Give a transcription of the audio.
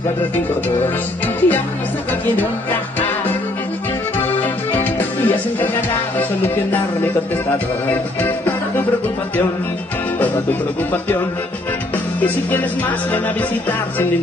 452. Llámanos a cualquier hora. Y ya se encargará de solucionar mi contestador toda tu preocupación, toda tu preocupación. Y si quieres más, ven a visitar sin ningún